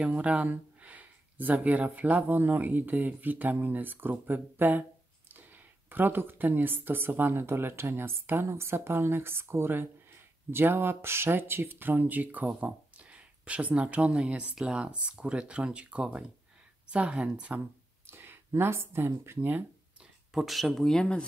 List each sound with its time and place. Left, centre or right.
0.0 s speech: centre
16.8 s a sound: centre
17.5 s speech: right
20.3 s speech: centre